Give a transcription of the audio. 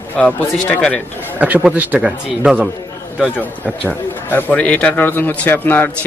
25 টাকা রেট। 125 টাকা dozen. Dozen. আচ্ছা। তারপরে এটা ডজন হচ্ছে আপনার।